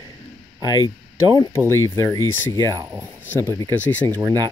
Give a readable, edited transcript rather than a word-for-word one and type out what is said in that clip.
I don't believe they're ECL, simply because these things were not